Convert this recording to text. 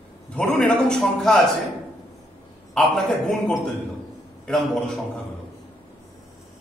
ধরুন এরকম সংখ্যা আছে, আপনাকে গুণ করতে দিল এরকম বড় সংখ্যাগুলো।